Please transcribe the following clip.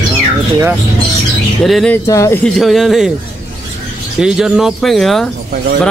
Nah, itu ya. Jadi ini hijaunya nih. Hijau nopeng ya.